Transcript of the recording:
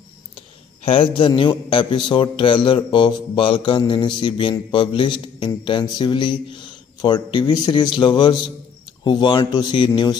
Has the new episode trailer of Balkan Ninisi been published intensively for TV series lovers who want to see new